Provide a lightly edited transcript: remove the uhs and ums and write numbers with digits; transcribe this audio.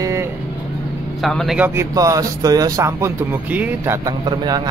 Sakmenika kita sedaya sampun dumugi dhateng terminal.